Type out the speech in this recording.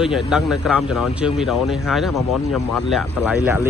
ញឲ្យដឹងនៅក្រោមចំណងជើងវីដេអូនេះហើយណាបងប្អូនខ្ញុំអត់លាក់តម្លៃលាក់។